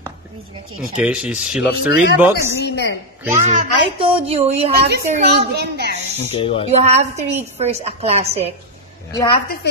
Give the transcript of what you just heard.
Read. Okay, she loves to read books. Agreement. Crazy. Yeah, I told you, you have to read. In there. Okay, what? You have to read first a classic. You have to